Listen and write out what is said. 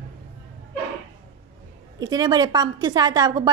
इतने बड़े पंप के साथ आपको।